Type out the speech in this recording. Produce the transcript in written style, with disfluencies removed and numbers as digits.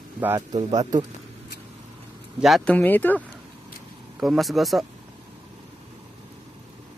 Batu, batu. Jatuh mi itu. Kalau Mas gosok.